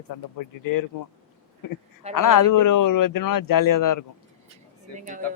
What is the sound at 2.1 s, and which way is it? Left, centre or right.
A man's voice, left.